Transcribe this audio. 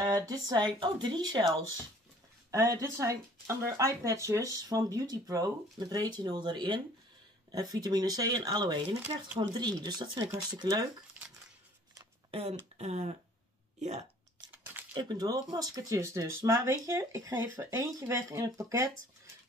Dit zijn, oh, drie zelfs. Dit zijn under eye patches van Beauty Pro met retinol erin. Vitamine C en aloe. En ik krijg er gewoon drie, dus dat vind ik hartstikke leuk. En ja, ik ben dol op maskertjes dus. Maar weet je, ik geef eentje weg in het pakket.